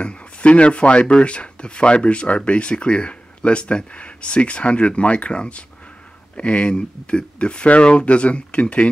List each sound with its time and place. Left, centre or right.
0.0 s speech: left